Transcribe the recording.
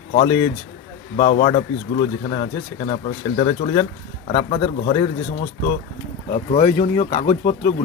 College বা word অফিসগুলো যেখানে আছে সেখানে আপনারা শেল্টারে চলে যান। আর আপনাদের ঘরের যে সমস্ত প্রয়োজনীয় কাগজপত্রগুলো।